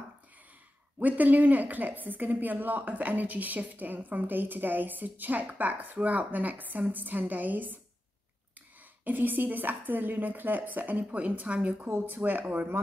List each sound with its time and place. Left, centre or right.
0.9 s a woman's voice: right
9.0 s a woman's voice: right